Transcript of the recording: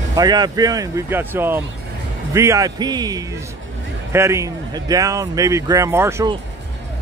I got a feeling we've got some VIPs heading down, maybe Grand Marshal.